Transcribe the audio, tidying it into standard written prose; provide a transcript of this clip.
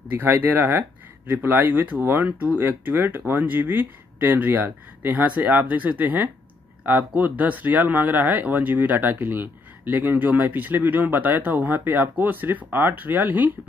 दिखाई दे रहा है reply with 1 to activate 1 GB 10 riyal. तो यहाँ से आप देख सकते हैं आपको 10 रियाल मांग रहा है 1 GB data के लिए, लेकिन जो मैं पिछले वीडियो में बताया था वहाँ पे आपको सिर्फ 8 रियाल ही।